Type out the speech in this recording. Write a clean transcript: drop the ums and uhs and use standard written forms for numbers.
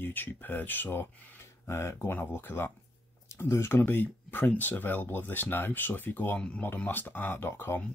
YouTube page, so go and have a look at that. There's going to be prints available of this now, so if you go on modernmasterart.com,